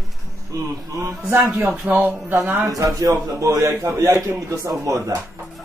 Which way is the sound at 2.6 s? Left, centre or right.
Right.